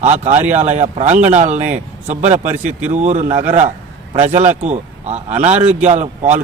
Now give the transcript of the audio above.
ఆ కార్యాలయ ప్రాంగణాలని శుభ్రపరిచి తిరువూరు నగర ప్రజలకు అనారోగ్యాల పాలు.